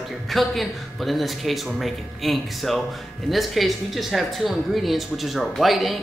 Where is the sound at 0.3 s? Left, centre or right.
Centre.